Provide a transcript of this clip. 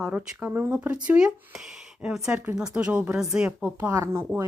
Парочками воно працює. В церкві в нас теж образи попарно. Ой,